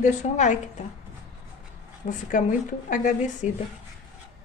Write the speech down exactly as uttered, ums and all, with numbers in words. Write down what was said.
Deixa um like, tá? Vou ficar muito agradecida.